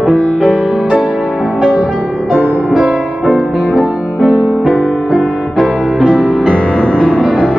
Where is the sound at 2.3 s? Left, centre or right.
Centre.